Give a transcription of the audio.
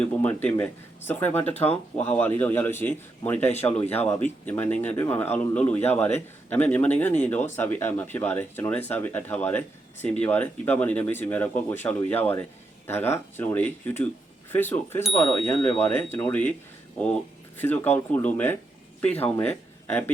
ပုံမှန်တင်မယ် subscriber 1000ဝါဟာဝါလေးတော့ရလို့ရှိရင် monetize လျှောက်လို့ရပါပြီ။မြန်မာနိုင်ငံအတွင်းမှာအားလုံးလုပ်လို့ရပါတယ်ဒါပေမဲ့မြန်မာနိုင်ငံနေတော့ service app မှာဖြစ်ပါတယ်ကျွန်တော်လည်း service app ထားပါတယ်အဆင်ပြေပါတယ်။ပြည်ပမှာနေတဲ့မိတ်ဆွေများတော့ကိုယ့်ကိုလျှောက်လို့ရပါတယ်ဒါကကျွန်တော်တို့ YouTube Facebook Facebook ကတော့အရမ်းလွယ်ပါတယ်ကျွန်တော်တို့ဟို Facebook ကောက်တစ်ခုလိုမယ်ပေးထောင်မယ်အဲ။